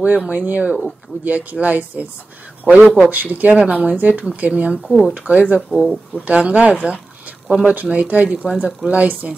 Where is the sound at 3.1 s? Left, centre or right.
Right.